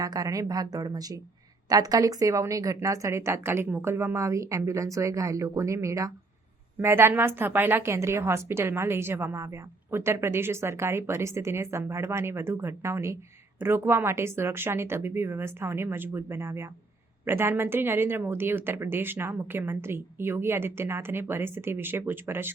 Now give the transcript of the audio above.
કારણે ભાગદોડ મચી. તાત્કાલિક સેવાઓને ઘટના સ્થળે તાત્કાલિક મોકલવામાં આવી. એમ્બ્યુલન્સોએ ઘાયલ લોકોને મેળા મેદાનમાં સ્થપાયેલા કેન્દ્રીય હોસ્પિટલમાં લઈ જવામાં આવ્યા. ઉત્તર પ્રદેશ સરકારે પરિસ્થિતિને સંભાળવા અને વધુ ઘટનાઓને રોકવા માટે સુરક્ષા અને તબીબી વ્યવસ્થાઓને મજબૂત બનાવ્યા. પ્રધાનમંત્રી નરેન્દ્ર મોદીએ ઉત્તર પ્રદેશના મુખ્યમંત્રી યોગી આદિત્યનાથને પરિસ્થિતિ વિશે પૂછપરછ.